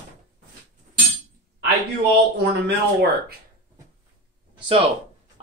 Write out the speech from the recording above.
I do all ornamental work. So,